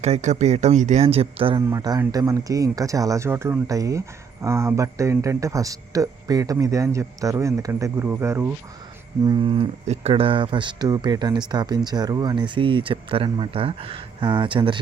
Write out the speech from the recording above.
ఏకైక పీఠం ఇదే అని చెప్తారనమాట. అంటే మనకి ఇంకా చాలా చోట్ల ఉంటాయి, బట్ ఏంటంటే ఫస్ట్ పీఠం ఇదే అని చెప్తారు. ఎందుకంటే గురువుగారు ఇక్కడ ఫస్ట్ పీఠాన్ని స్థాపించారు అనేసి చెప్తారనమాట.